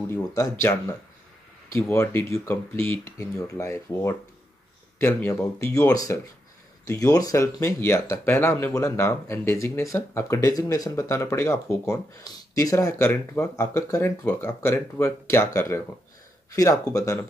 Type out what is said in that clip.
होता है जानना कि what did you complete in your life, what tell me about yourself. तो your self में ये आता है। पहला हमने बोला नाम एंड डेजिग्नेशन, आपका डेजिग्नेशन बताना पड़ेगा, आप हो कौन। तीसरा है करंट वर्क, आपका करंट वर्क, आप करंट वर्क क्या कर रहे हो। फिर आपको बताना।